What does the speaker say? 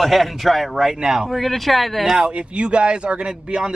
Go ahead and try it right now. We're going to try this. Now, if you guys are going to be on